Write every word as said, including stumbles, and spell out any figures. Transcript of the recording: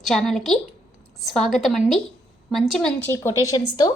ఛానల్కి స్వాగతం అండి. మంచి మంచి కొటేషన్స్తో.